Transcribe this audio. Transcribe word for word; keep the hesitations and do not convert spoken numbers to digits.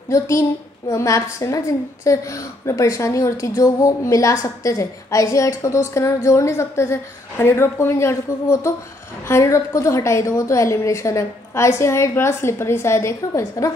जो तीन मैप्स थे ना जिनसे उन्हें परेशानी हो रही थी, जो वो मिला सकते थे। आईसी हाइट्स को तो उसके अंदर जोड़ नहीं सकते थे, हनी ड्रॉप को भी नहीं जोड़ सकते, वो तो हनी ड्रॉप को तो हटाई दो, वो तो एलिमिनेशन है। आईसी हाइट बड़ा स्लिपरी सा है, देख रहे हो कैसा ना।